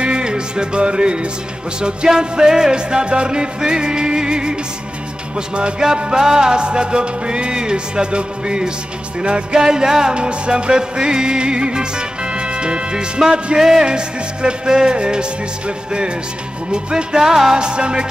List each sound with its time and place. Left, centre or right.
0.0 s music: right
5.6 s music: right
10.1 s music: right
16.7 s music: right
17.6 s music: right